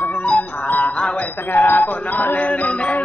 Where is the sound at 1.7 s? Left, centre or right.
Left.